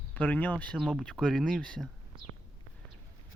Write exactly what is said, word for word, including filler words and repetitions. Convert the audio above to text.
Перейнявся, мабуть, вкорінився.